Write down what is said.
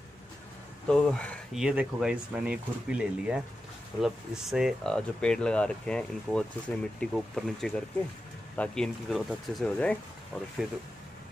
तो ये देखो गाइस, मैंने एक खुरपी ले लिया है, मतलब इससे जो पेड़ लगा रखे हैं इनको अच्छे से मिट्टी को ऊपर नीचे करके, ताकि इनकी ग्रोथ अच्छे से हो जाए और फिर।